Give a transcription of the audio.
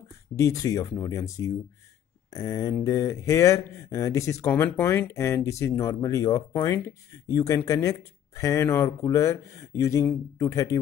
D3 of NodeMCU. And here this is common point and this is normally off point. You can connect fan or cooler using 230